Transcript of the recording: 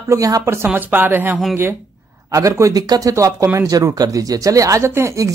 आप लोग यहाँ पर समझ पा रहे होंगे। अगर कोई दिक्कत है तो आप कमेंट जरूर कर दीजिए। चलिए आ जाते हैं।